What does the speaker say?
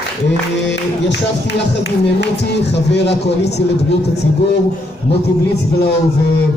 ישבתי יחד עם מוטי, חבר הקואליציה לבריאות הציבור, מוטי בליצבלאו.